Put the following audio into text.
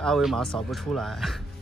二维码扫不出来。